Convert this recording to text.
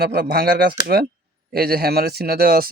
আপনারা ভাঙ্গার কাজ করবেন, এই যে হ্যামারের চিহ্ন দেওয়া আছে।